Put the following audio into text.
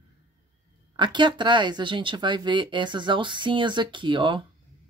Aqui atrás, a gente vai ver essas alcinhas aqui, ó.